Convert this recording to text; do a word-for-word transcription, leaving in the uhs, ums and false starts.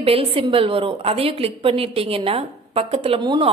Bell symbol வரும், அதையும் click பண்ணிட்டீங்கன்னா பக்கத்தில் மூணு.